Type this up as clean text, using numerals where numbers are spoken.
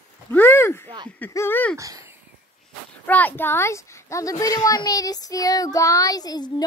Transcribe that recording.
Right. Right, guys. Now the reason why I made this video, guys, is not.